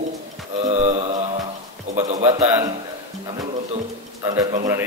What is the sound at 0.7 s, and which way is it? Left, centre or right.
Mantra, right.